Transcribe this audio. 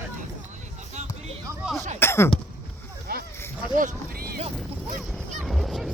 Хорош.